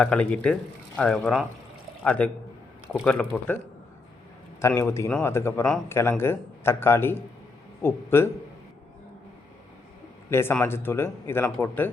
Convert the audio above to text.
கலக்கிட்டு அதுக்கப்புறம் அது குக்கரில் போட்டு தண்ணி ஊற்றிக்கணும். அதுக்கப்புறம் கிழங்கு, தக்காளி, உப்பு, லேசாக மஞ்சத்தூள் இதெல்லாம் போட்டு.